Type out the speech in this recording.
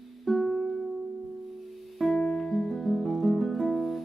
(no speech)